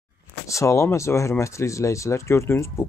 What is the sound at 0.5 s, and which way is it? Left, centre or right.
Speech, left.